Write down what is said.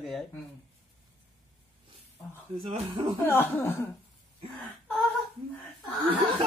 Kaya?